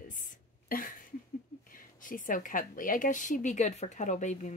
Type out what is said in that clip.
She's so cuddly. I guess she'd be good for cuddle baby.